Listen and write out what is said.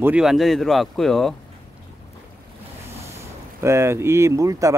물이 완전히 들어왔고요. 이 물 따라.